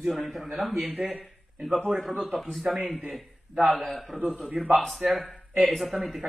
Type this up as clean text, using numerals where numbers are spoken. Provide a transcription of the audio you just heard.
All'interno dell'ambiente. Il vapore prodotto appositamente dal prodotto Dirtbuster è esattamente